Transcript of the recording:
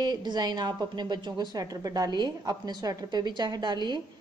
Design आप अपने बच्चों को स्वेटर पे डालिए, अपने स्वेटर पे भी चाहे डालिए।